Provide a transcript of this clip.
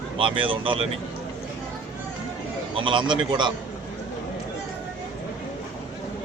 మా మీద ఉండాలని, మమ్మల్ని అందరినీ కూడా.